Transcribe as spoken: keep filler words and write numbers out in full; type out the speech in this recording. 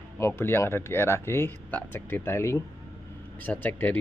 Mobil yang ada di R A G, tak cek detailing, bisa cek dari.